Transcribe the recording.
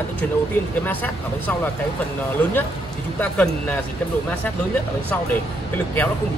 Cái chuyển đầu tiên thì cái ma sát ở bên sau là cái phần lớn nhất, thì chúng ta cần là gì, cái độ ma sát lớn nhất ở bên sau để cái lực kéo nó không bị.